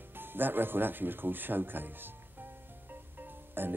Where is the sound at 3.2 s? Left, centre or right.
Right.